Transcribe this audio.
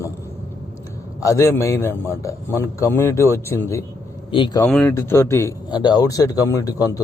అదే మెయిన్ అనమాట. మన కమ్యూనిటీ వచ్చింది, ఈ కమ్యూనిటీ తోటి అంటే out side community కొంత.